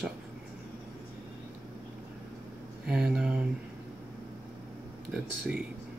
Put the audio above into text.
And let's see.